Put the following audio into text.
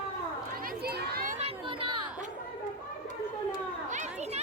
মানছি না, মানবো না।